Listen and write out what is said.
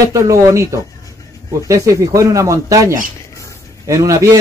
Esto es lo bonito. Usted se fijó en una montaña, en una piedra.